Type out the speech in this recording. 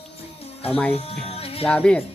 เอาไหม ราเมศ